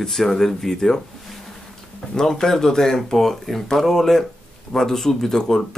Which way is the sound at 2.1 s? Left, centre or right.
Centre.